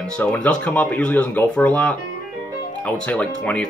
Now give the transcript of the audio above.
So when it does come up, it usually doesn't go for a lot. I would say like 20,